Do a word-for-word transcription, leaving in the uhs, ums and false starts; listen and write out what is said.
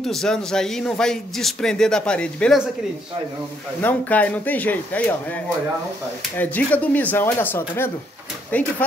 Muitos anos aí e não vai desprender da parede, beleza, querido? Não cai não, não cai. Não cai, não tem jeito. Aí, ó. Se não molhar, não cai. É dica do Mizão, olha só, tá vendo? Tem que fazer.